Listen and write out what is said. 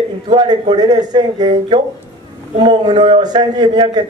Intware korera ase engencho omong'ina oyo osendie emiaka.